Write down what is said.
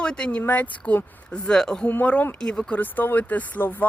Німецьку з гумором і використовуйте слова.